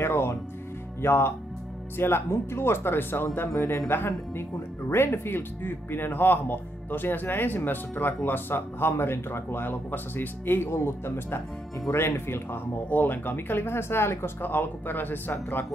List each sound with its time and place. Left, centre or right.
0.0 s music: left
1.0 s speech: left
10.7 s speech: left